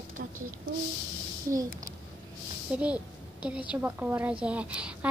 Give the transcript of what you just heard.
Kakiku. Jadi kita coba keluar aja ya.